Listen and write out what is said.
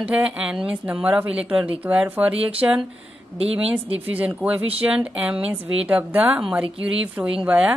है, N means number of electron required for reaction, D means diffusion coefficient, M means weight of the mercury flowing via.